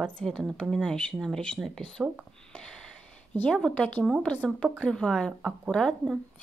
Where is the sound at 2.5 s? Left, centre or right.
Centre.